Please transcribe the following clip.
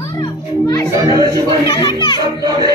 सकल शुभ.